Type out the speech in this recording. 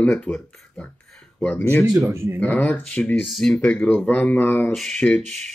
Network, tak ładnie. Brzmi groźnie, nie? Tak, czyli zintegrowana sieć.